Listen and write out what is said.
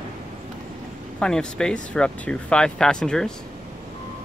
Plenty of space for up to 5 passengers.